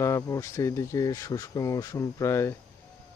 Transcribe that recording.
পড়ছে এদিকে শুষ্ক মৌসুম প্রায়।